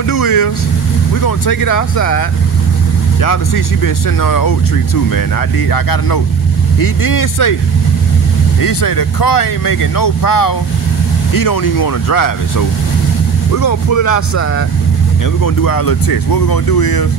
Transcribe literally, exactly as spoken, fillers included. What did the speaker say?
Do is we're gonna take it outside. Y'all can see she been sitting on an oak tree too, man. I did, I gotta know. He did say, he said the car ain't making no power. He don't even wanna drive it. So we're gonna pull it outside and we're gonna do our little test. What we're gonna do is